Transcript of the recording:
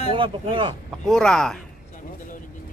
Pakura, pakura. Pakura.